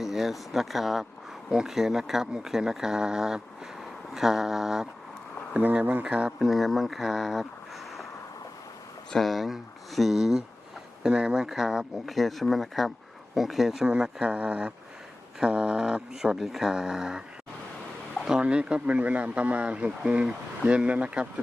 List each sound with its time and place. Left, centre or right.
0.0 s speech: centre
5.8 s speech: right
6.1 s speech: centre
6.4 s speech: centre
9.0 s speech: centre
11.4 s speech: centre
13.8 s speech: centre
18.3 s speech: centre